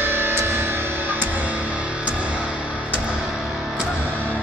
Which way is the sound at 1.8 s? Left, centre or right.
Right.